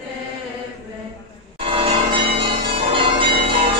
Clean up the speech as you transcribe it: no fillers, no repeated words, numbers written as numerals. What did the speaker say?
(no speech)